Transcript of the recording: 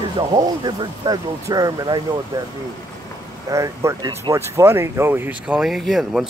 Is a whole different federal term, and I know what that means. But it's what's funny. Oh, he's calling again. One.